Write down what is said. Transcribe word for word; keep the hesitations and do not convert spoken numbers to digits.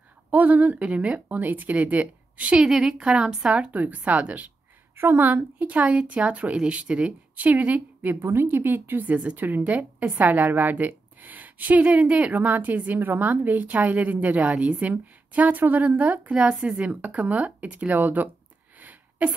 Oğlunun ölümü onu etkiledi. Şiirleri karamsar, duygusaldır. Roman, hikaye, tiyatro eleştiri, çeviri ve bunun gibi düz yazı türünde eserler verdi. Şiirlerinde romantizm, roman ve hikayelerinde realizm, tiyatrolarında klasizm akımı etkili oldu.